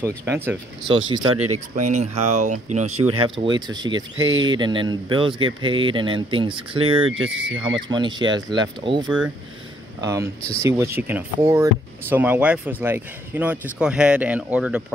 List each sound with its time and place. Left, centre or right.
0.0 s speech: centre
1.3 s speech: right
1.8 s speech: right
3.3 s speech: centre